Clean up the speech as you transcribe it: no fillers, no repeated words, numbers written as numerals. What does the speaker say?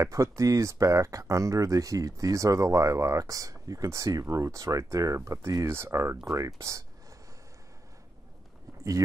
I put these back under the heat. These are the lilacs. You can see roots right there, but these are grapes.